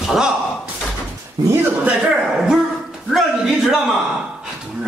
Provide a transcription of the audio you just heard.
淘淘，你怎么在这儿啊？我不是让你离职了吗？董事长。